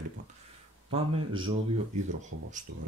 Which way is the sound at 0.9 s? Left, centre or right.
Centre.